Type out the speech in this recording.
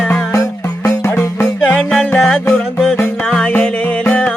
அடி புத்த நல்ல துறந்தது நாயலேல.